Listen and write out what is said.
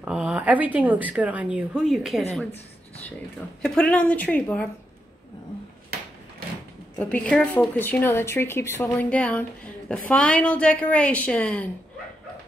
Everything looks good on you. Who you kidding? This one's just shaved off. Hey, put it on the tree, Barb. But be careful, because you know that tree keeps falling down. The final decoration.